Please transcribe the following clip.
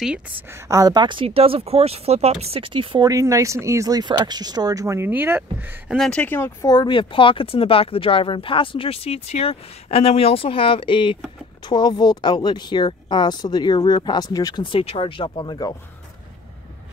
Seats. The back seat does, of course, flip up 60-40 nice and easily for extra storage when you need it. And then taking a look forward, we have pockets in the back of the driver and passenger seats here. And then we also have a 12-volt outlet here so that your rear passengers can stay charged up on the go.